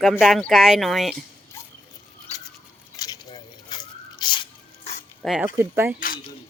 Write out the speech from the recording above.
กำลังกายหน่อย ไปเอาขึ้นไป